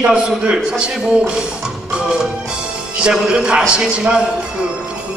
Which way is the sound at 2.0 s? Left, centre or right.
Centre.